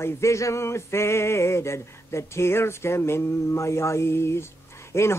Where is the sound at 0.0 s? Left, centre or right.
Left.